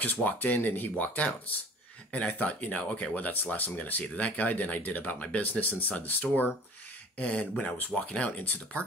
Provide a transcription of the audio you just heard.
Just walked in and he walked out. And I thought, okay, well, that's the last I'm going to see to that guy. Then I did about my business inside the store. And when I was walking out into the parking